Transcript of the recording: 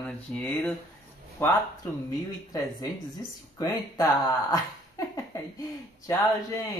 Dinheiro 4.350. Tchau, gente.